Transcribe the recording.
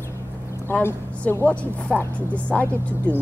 And so what in fact he decided to do